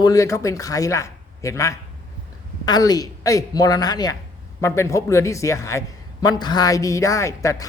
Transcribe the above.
เรือนเขาเป็นใครล่ะ เห็นไหม อลิเอ้ยมรณะเนี่ย มันเป็นภพเรือนที่เสียหาย มันทายดีได้แต่